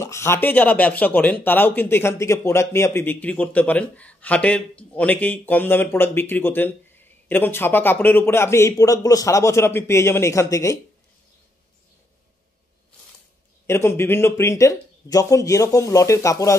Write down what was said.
হাটে যারা ব্যবসা করেন তারাও কিন্তু এখান থেকে প্রোডাক্ট নিয়ে আপনি বিক্রি করতে পারেন। হাটের অনেকেই কম দামের প্রোডাক্ট বিক্রি করতেন। এরকম ছাপা কাপড়ের উপরে আপনি এই প্রোডাক্টগুলো সারা বছর আপনি পেয়ে যাবেন এখান থেকেই। এরকম বিভিন্ন প্রিন্টের, যখন যেরকম লটের কাপড়।